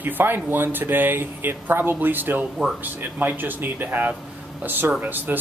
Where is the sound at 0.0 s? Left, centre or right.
Right.